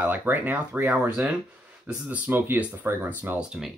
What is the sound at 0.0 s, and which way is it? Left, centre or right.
Speech, right.